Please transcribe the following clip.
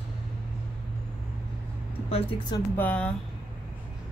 טיפלתי קצת.